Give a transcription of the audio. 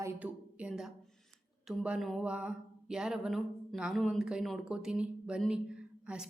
ಆಯಿತು ಎಂದ. ತುಂಬ ನೋವಾ? ಯಾರವನು? ನಾನು ಒಂದು ಕೈ ನೋಡ್ಕೋತೀನಿ ಬನ್ನಿ.